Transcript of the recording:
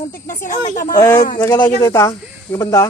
Muntik na sila matamaan. Eh, nagala nyo dito, nga banda.